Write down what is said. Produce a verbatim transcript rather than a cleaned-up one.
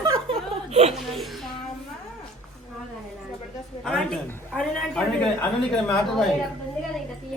Aunty Anil aunty. అన్న ఇక్కడ matter రాయి. ఉంది కదా ఇంకా.